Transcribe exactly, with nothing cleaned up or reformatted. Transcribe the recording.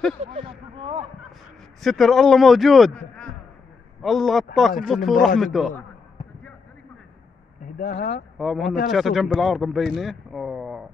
ستر الله موجود، الله غطاك بلطفه ورحمته. اهداها. آه مهند شاته جنب العارضة مبينة. آه.